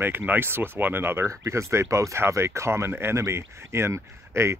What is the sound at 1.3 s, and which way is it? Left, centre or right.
Speech, right.